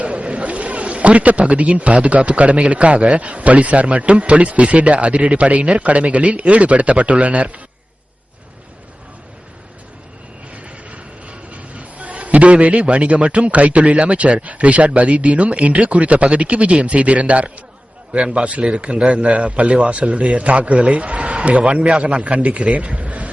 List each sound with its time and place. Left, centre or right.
0.0 s a man's voice: right
10.5 s a sound: right
14.4 s a man's voice: right